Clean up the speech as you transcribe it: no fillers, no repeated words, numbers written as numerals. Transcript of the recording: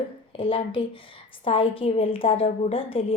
ఎలాంటి స్థాయికి వెళ్తారో కూడా తెలియదు.